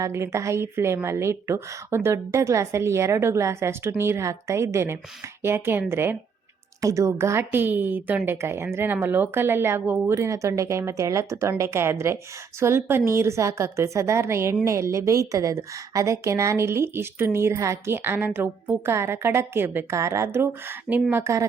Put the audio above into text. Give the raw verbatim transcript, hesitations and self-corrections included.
ಆಗಲಿ ಅಂತ ಹೈ ಫ್ಲೇಮಲ್ಲಿ ಇಟ್ಟು ಒಂದು ದೊಡ್ಡ ಗ್ಲಾಸಲ್ಲಿ ಎರಡು ಗ್ಲಾಸಷ್ಟು ನೀರು ಹಾಕ್ತಾ ಇದ್ದೇನೆ. ಯಾಕೆ ಅಂದರೆ ಇದು ಘಾಟಿ ತೊಂಡೆಕಾಯಿ, ಅಂದರೆ ನಮ್ಮ ಲೋಕಲಲ್ಲಿ ಆಗುವ ಊರಿನ ತೊಂಡೆಕಾಯಿ ಮತ್ತು ಎಳತು ತೊಂಡೆಕಾಯಿ ಆದರೆ ಸ್ವಲ್ಪ ನೀರು ಸಾಕಾಗ್ತದೆ, ಸಾಧಾರಣ ಎಣ್ಣೆಯಲ್ಲೇ ಬೇಯ್ತದೆ ಅದು. ಅದಕ್ಕೆ ನಾನಿಲ್ಲಿ ಇಷ್ಟು ನೀರು ಹಾಕಿ ಆನಂತರ ಉಪ್ಪು ಖಾರ ಖಡಕ್ ಇರಬೇಕು. ಖಾರ ಆದರೂ ನಿಮ್ಮ ಖಾರ.